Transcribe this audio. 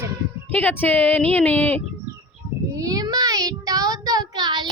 ঠিক আছে, নিয়ে নে। এমা, এটাও তো কালি।